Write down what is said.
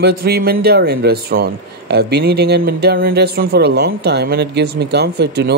Number 3. Mandarin Restaurant. I've been eating at Mandarin Restaurant for a long time and it gives me comfort to know